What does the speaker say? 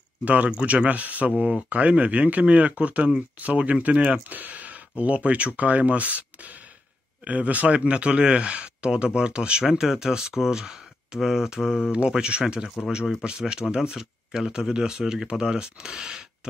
Dar gūdžiame savo kaime, vienkiemyje, kur ten savo gimtinėje, Lopaičių kaimas, visai netoli to dabar tos šventvietės, kur Lopaičių šventvietė, kur važiuoju parsivežti vandens ir keletą video esu irgi padaręs.